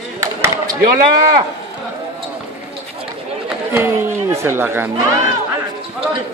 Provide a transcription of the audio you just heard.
¡Viola! Y se la ganó.